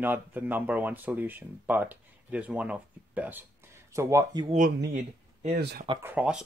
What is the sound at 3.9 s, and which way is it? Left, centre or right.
Speech, right.